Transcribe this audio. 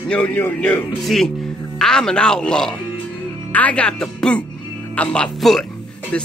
No, no, no. See, I'm an outlaw. I got the boot on my foot. The